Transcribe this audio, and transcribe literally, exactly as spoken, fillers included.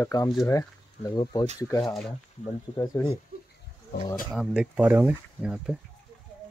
काम जो है लगभग पहुंच चुका है, आधा बन चुका है सीढ़ी। और आप देख पा रहे होंगे यहाँ पे।